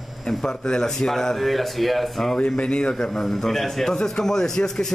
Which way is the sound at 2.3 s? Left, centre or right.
Left.